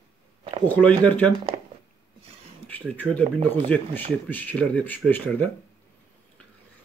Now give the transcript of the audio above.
Okula giderken işte köyde 1970, 72'lerde, 75'lerde.